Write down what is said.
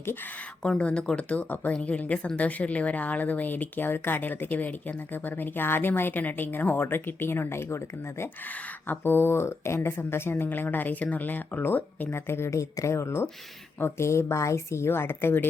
കൊണ്ടുവന്ന് കൊടുത്തു. അപ്പോൾ എനിക്ക് ഭയങ്കര സന്തോഷമില്ലേ ഒരാളത് മേടിക്കുക, ഒരു കടയിലത്തേക്ക് മേടിക്കുക എന്നൊക്കെ പറയുമ്പോൾ. എനിക്ക് ആദ്യമായിട്ടാണ് കേട്ടോ ഇങ്ങനെ ഓർഡർ കിട്ടി ഇങ്ങനെ ഉണ്ടാക്കി കൊടുക്കുന്നത്. അപ്പോൾ എന്റെ സന്തോഷം നിങ്ങളെയും കൂടെ അറിയിച്ചെന്നുള്ളേ ഉള്ളൂ. ഇന്നത്തെ വീഡിയോ ഇത്രയേ ഉള്ളൂ. Okay, bye, see you. അടുത്ത വീഡിയോ.